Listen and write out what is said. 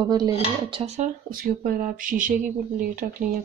Cover ले लें अच्छा सा, उसके ऊपर आप शीशे की कोई प्लेट रख लें या।